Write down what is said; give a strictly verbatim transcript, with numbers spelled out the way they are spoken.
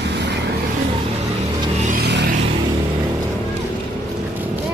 (no speech)